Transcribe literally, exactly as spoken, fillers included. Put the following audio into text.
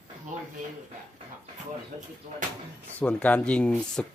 ฮ้อนแฮงก็ ก้อนเพิ่นสิก้อน ส่วนการยิงส